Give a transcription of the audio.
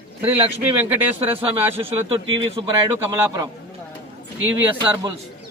Shri Lakshmi Venkateswara Swamy ఆశీస్సులతో TV Subbarayudu, Kamalapuram, TVSR bulls.